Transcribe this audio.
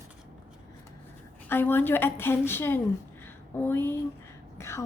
I want your attention. โอ้ยเขา